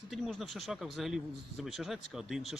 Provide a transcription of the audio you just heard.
Тоді можна в Шишаках взагалі зробити Шишацька 1,